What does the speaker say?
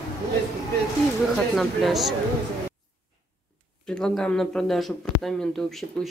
И выход на пляж. Предлагаем на продажу апартаменты общей площадью.